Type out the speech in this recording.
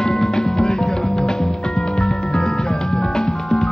Obrigado. Obrigado.